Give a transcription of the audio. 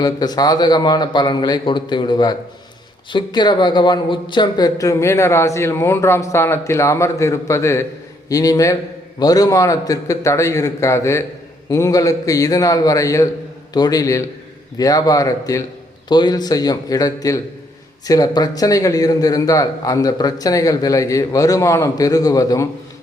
உங்களுக்கு சாதகமான பலன்களை கொடுத்து விடுவார். சுக்கிர பகவான் உச்சம் பெற்று மீன ராசியில் மூன்றாம் ஸ்தானத்தில் அமர்ந்திருப்பது இனிமேல் வருமானத்திற்கு தடை இருக்காது. உங்களுக்கு இதுநாள் வரையில் தொழிலில், வியாபாரத்தில், தொழில் செய்யும் இடத்தில் சில பிரச்சனைகள் இருந்திருந்தால் அந்த பிரச்சனைகள் விலகி வருமானம் பெருகுவதும்,